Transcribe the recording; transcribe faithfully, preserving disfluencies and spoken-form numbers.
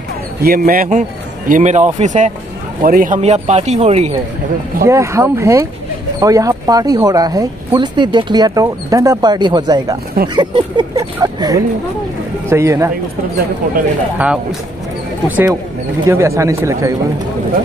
ये मैं हूँ, ये मेरा ऑफिस है और ये हम यहाँ पार्टी हो रही है। ये हम हैं और यहाँ पार्टी हो रहा है। पुलिस ने देख लिया तो डंडा पार्टी हो जाएगा। सही है ना? उस तरफ जाके फोटो लेना। हाँ, उस, उसे वीडियो भी आसानी से लगता है।